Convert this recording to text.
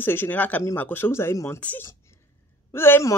C'est général Camille Makosso, vous avez menti. Vous avez menti.